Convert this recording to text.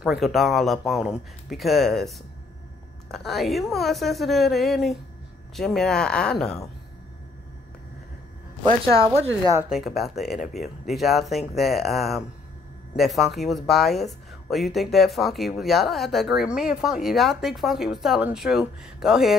Sprinkled all up on them because you more sensitive than any Gemini I know. But y'all, what did y'all think about the interview? Did y'all think that that Funky was biased? Or you think that Funky was, y'all don't have to agree with me. If y'all think Funky was telling the truth, go ahead.